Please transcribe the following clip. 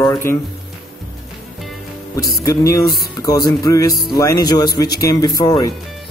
Working, which is good news because in previous LineageOS which came before it,